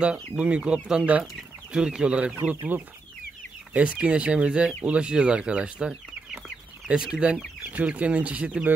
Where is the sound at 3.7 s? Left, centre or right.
Centre.